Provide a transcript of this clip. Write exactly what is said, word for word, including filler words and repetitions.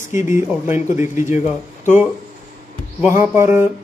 इसकी भी आउटलाइन को देख लीजिएगा। तो वहाँ पर।